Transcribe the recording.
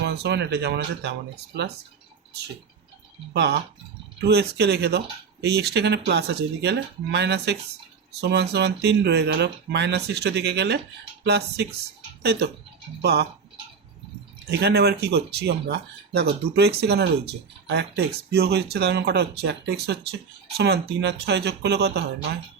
সমান সমান এটা যেমন আছে তেমন x plus three, বা টু এক্সকে রেখে দাও, এই এক্সটা এখানে প্লাস আছে, এদিকে গেলে মাইনাস এক্স সমান সমান তিন রয়ে গেল, মাইনাস সিক্সটা দিকে গেলে প্লাস সিক্স, তাই তো? বা এখানে এবার কি করছি আমরা? দেখো, দুটো এক্স এখানে রয়েছে আর একটা এক্স বিয়োগ হচ্ছে, তার মানে কটা হচ্ছে? একটা এক্স হচ্ছে, সমান তিন আর ছয় যোগ করলে কত হয়? নয়।